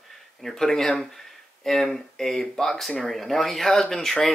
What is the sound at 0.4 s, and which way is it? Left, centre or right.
Speech, centre.